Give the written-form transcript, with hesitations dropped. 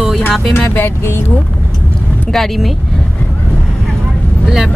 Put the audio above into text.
तो यहाँ पे मैं बैठ गई हूँ गाड़ी में।